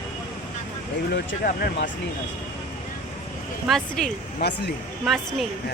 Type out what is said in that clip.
এগুলো হচ্ছে কি আপনার মাসলিন আছে। মাসরিল। মাসলিন। মাসনিল।